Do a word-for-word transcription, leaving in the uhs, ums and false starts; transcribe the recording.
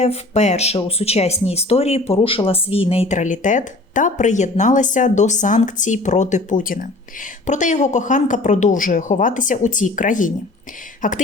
Вперше у сучасній історії порушила свій нейтралітет та приєдналася до санкцій проти Путіна. Проте його коханка продовжує ховатися у цій країні.